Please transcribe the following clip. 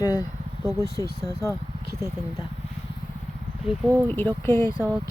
먹을 수 있어서 기대된다. 그리고 이렇게 해서.